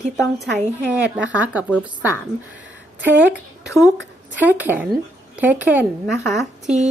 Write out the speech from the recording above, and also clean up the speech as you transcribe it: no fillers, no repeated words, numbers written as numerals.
ที่ต้องใช้ had นะคะกับ verb 3 take, took, taken, taken นะคะ T.